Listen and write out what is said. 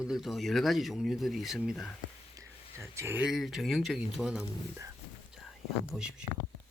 들도 여러 가지 종류들이 있습니다. 자, 제일 정형적인 두화나무입니다. 자, 한번 보십시오.